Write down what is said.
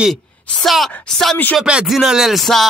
Sa misye pèdi nan lèl sa?